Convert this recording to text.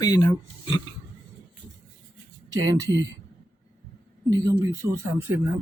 ปี้นะครับ JNT นี่เครื่องบินซู30นะครับ